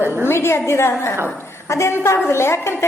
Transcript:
ಮೀಡಿಯಾದಿರ ಅದೆಂತ ಆಗುದಿಲ್ಲ. ಯಾಕಂತ.